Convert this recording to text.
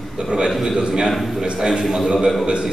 Doprowadziły do zmian, które stają się modelowe w obecnej